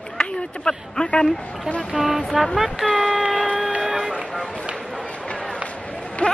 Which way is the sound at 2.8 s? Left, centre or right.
Right.